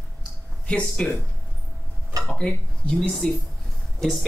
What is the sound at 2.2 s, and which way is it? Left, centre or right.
Speech, centre.